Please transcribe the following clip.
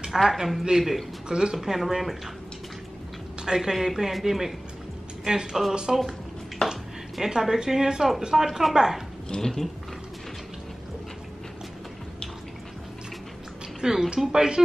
I am livid because it's a panoramic, aka pandemic, and soap, antibacterial soap. It's hard to come by. Shoot, toothpaste.